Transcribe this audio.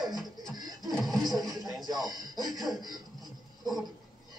Stehen Sie auf.